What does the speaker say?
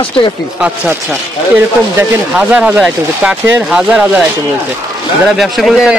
5 টাকা পিস। আচ্ছা আচ্ছা, এরকম দেখেন হাজার হাজার আইটেম রয়েছে, কাঠের হাজার হাজার আইটেম রয়েছে। যারা ব্যবসা করেছেন।